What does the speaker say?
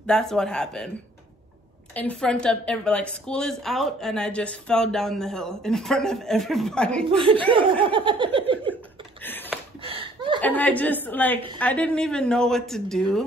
That's what happened. In front of everybody, like school is out, and I just fell down the hill in front of everybody. And I just, like, I didn't even know what to do.